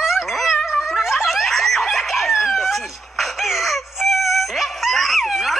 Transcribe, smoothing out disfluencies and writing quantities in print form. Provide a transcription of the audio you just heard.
No, no, no sé qué, imbécil. ¿Eh? Lárgate. No.